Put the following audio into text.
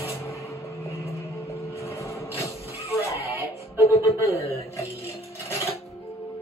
Fred Boogie.